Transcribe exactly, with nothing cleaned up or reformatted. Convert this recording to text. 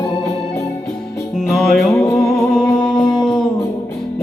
নয়ন।